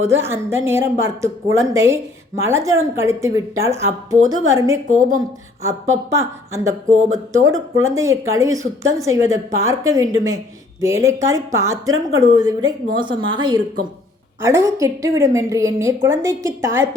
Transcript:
அந்த நேரம் பார்த்து குழந்தை மலஜலம் கழித்து விட்டால் அப்போது வருமே கோபம். அப்பப்பா, அந்த கோபத்தோடு குழந்தையை கழுவி சுத்தம் செய்வதை பார்க்க வேண்டுமே. வேலைக்காரி பாத்திரம் கழுவுவதை விட மோசமாக இருக்கும். அழகு கெட்டுவிடும் என்று எண்ணி குழந்தைக்கு தாய்ப்பால்.